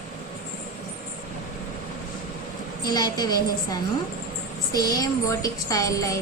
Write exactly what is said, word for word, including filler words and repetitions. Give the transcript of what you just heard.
ఇలా అయితే వేసేసాను. సేమ్ బోటిక్ స్టైల్లో.